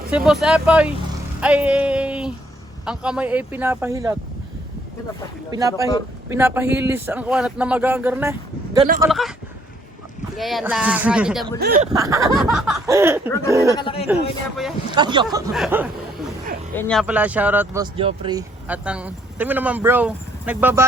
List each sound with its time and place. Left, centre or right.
0.3 s speech: centre
5.5 s speech: centre
10.3 s speech: centre
11.6 s speech: right
11.9 s speech: centre
13.7 s speech: centre
14.1 s speech: centre
14.9 s speech: centre